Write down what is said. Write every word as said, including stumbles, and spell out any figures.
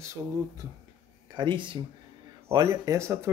Absoluto. Caríssimo. Olha essa